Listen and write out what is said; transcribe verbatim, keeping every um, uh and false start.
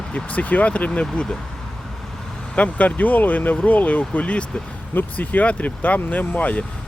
І психіатрів не буде. Там кардіологи, неврологи, окулісти, ну психіатрів там немає.